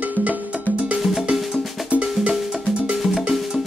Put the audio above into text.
(no speech)